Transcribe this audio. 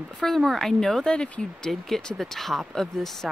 Furthermore, I know that if you did get to the top of this